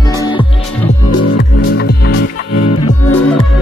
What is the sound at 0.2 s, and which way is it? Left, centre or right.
Music, centre.